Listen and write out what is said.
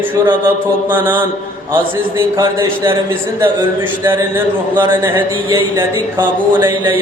Şurada toplanan aziz din kardeşlerimizin de ölmüşlerinin ruhlarını hediye eyledik, kabul eyle.